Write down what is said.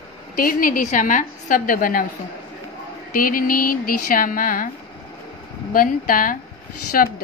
તીરની દિશામાં શબ્દ બનાવશું. તીરની દિશામાં બનતા શબ્દ.